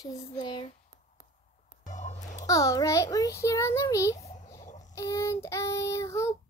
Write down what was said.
Is there. Alright, we're here on the reef, and I hope